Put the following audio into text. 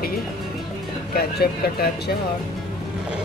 ये केचप का टच है और।